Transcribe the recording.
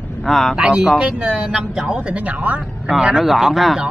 Tại vì cái 5 chỗ thì nó nhỏ, nó gọn ha.